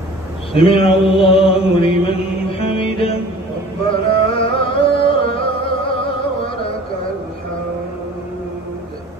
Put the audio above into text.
سمع الله لمن حمده. ربنا ولك الحمد.